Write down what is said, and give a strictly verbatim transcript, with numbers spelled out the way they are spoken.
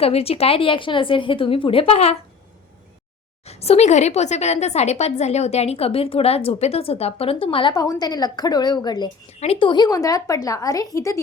कबीरची काय रिॲक्शन असेल हे तुम्ही पुढे पहा. सो मी घरी पोहोचेपर्यंत साडेपाच झाले होते आणि कबीर थोडा झोपेतच होता, परंतु मला पाहून त्याने लख्ख डोळे उघडले आणि तोही गोंधळात पडला, अरे, इथे.